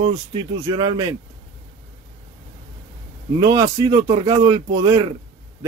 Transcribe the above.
Constitucionalmente. No ha sido otorgado el poder de